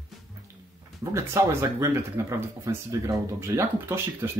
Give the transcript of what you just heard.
W ogóle całe Zagłębie tak naprawdę w ofensywie grało dobrze. Jakub Tosik też